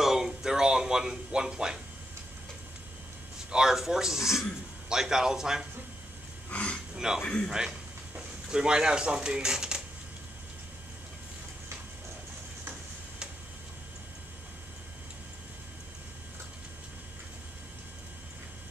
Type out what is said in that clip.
So they're all in one plane. Are forces like that all the time? No, right? So we might have something.